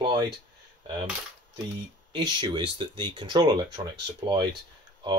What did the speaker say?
Supplied. The issue is that the control electronics supplied are